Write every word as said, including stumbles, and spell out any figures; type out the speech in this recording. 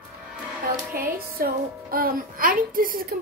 Okay, so um, I think this is complete.